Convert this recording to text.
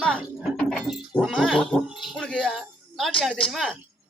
அம்மா, உனக்கு நாட்டியம் ஆட தெரியுமா?